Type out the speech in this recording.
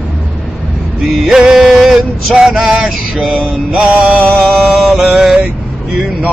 The Internationale United.